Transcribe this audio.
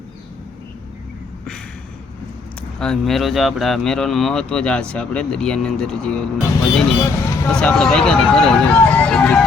હા, મેરો જો આપણે આ મેરોનું મહત્વ જ આ છે. આપણે દરિયાની અંદર જે ઓલું નાખવા જઈએ ને પછી આપણે ભાગ્યા હતા ઘરે. જો પબ્લિક.